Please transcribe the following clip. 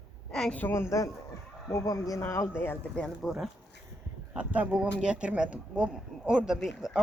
En sonunda babam yine aldı geldi beni buraya. Hatta babam getirmedi. Babam orada bir.